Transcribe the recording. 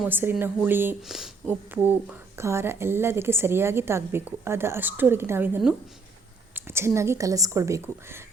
ಮೊಸರಿನ ಹುಳಿ, ಉಪ್ಪು, ಖಾರ ಎಲ್ಲದಕ್ಕೆ ಸರಿಯಾಗಿ ತಾಗಬೇಕು. ಅದು ಅಷ್ಟರವರೆಗೆ ನಾವಿದನ್ನು ಚೆನ್ನಾಗಿ ಕಲಸ್ಕೊಳ್ಬೇಕು.